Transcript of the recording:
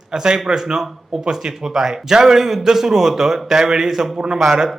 असाही प्रश्न उपस्थित होत आहे. ज्यावेळी युद्ध सुरू होतं त्यावेळी संपूर्ण भारत